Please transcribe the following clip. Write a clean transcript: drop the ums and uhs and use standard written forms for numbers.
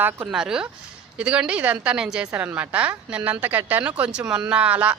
లాక్కున్నారు. ఇదిగోండి, ఇదంతా నేను చేశాను అనమాట. నిన్నంతా కట్టాను, కొంచెం మొన్న అలా.